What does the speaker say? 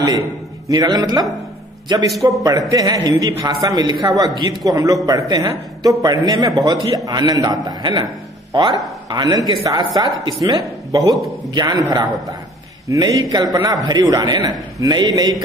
निराले मतलब जब इसको पढ़ते हैं, हिंदी भाषा में लिखा हुआ गीत को हम लोग पढ़ते हैं तो पढ़ने में बहुत ही आनंद आता है ना, और आनंद के साथ साथ इसमें बहुत ज्ञान भरा होता है। नई कल्पना भरी उड़ाने, है ना, नई नई।